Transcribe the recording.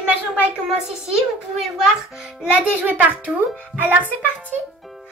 Ma chambre elle commence ici, vous pouvez voir là des jouets partout. Alors c'est parti.